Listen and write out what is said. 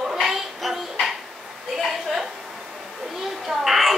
你而家幾歲啊？要做。